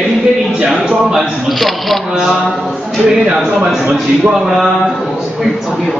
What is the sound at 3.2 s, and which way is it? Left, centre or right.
A man's voice, centre.